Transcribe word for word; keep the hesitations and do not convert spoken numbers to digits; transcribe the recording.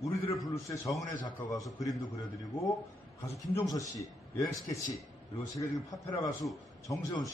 우리들의 블루스의 정은혜 작가가 와서 그림도 그려드리고 가수 김종서 씨 여행 스케치, 그리고 세계적인 팝페라 가수 정세훈 씨.